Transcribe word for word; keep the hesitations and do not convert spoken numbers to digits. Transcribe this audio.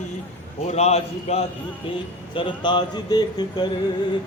हो राजगादी पे सरताज देख कर।